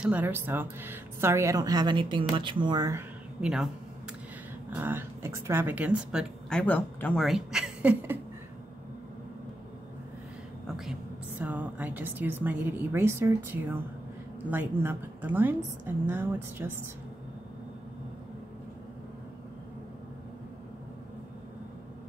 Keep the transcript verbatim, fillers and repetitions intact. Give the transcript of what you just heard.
To letter, so sorry I don't have anything much more, you know, uh, extravagant, but I will, don't worry. Okay, so I just used my kneaded eraser to lighten up the lines, and now it's just